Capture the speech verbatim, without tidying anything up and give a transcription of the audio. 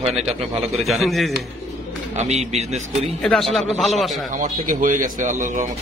হয় না, এটা আপনি ভালো করে জানেন। জি জি। আমি বিজনেস করি, এটা আসলে আপনার ভালোবাসা। আমার থেকে হয়ে গেছে আল্লাহর রহমতে।